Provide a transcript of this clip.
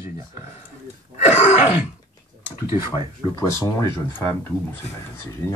Génial. Tout est frais. Le poisson, les jeunes femmes, tout. Bon, c'est génial.